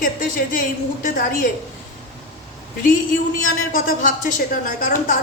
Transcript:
ক্ষেত্রে সে যে এই মুহূর্তে দাঁড়িয়ে রিইউনিয়নের কথা ভাবছে সেটা নয়, কারণ তার